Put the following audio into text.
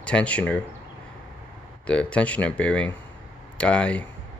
tensioner, the tensioner bearing, I